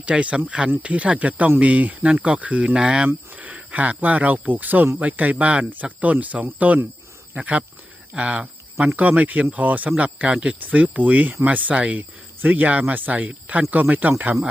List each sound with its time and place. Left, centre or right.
0.0 s speech: centre